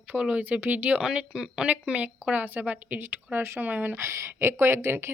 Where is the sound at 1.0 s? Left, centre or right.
Centre; by 4.0 s right.